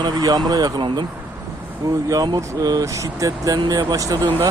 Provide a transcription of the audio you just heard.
Bir yağmura yakalandım. Bu yağmur şiddetlenmeye başladığında.